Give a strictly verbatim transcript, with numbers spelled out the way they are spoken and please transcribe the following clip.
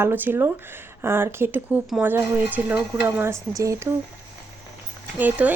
ভালো ছিল আর খেতে খুব মজা হয়েছিল গুঁড়া মাছ যেহেতু। এই তো।